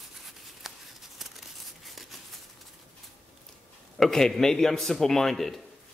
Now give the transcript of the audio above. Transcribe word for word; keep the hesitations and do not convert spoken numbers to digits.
Okay, maybe I'm simple-minded.